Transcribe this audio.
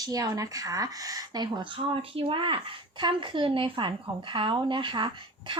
นะคะ ในหัวข้อที่ว่าค่ำคืนในฝันของเขานะคะ